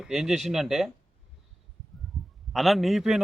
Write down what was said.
ఏం చేసిండంటే, అన్న knee pain.